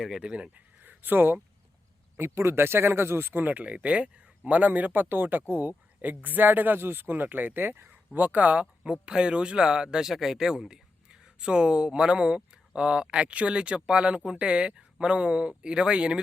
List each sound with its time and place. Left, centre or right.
0.2 s speech: right
0.8 s a sound: right
2.1 s speech: right
3.4 s speech: right
8.8 s speech: centre